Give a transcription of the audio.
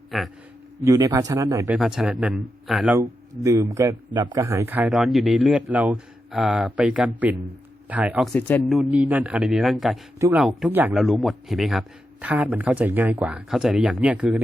อ่ะ อยู่ในภาชนะไหนเป็นภาชนะนั้นเราดื่มก็ดับกระหายคลายร้อนอยู่ในเลือดเรา ไปการเปลี่ยนถ่ายออกซิเจนนู่นนี่นั่นอะไรในร่างกายทุกอย่างเรารู้หมดเห็นไหมครับธาตุมันเข้าใจง่ายกว่าเข้าใจได้อย่างเนี้ยคือ